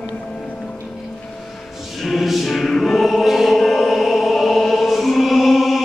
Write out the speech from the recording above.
진실로.